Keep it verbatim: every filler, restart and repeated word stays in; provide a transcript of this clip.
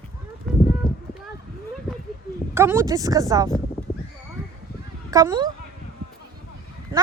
Кому ти сказав? Кому?